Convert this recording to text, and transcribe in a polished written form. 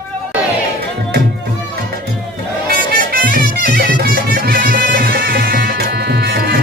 (no speech)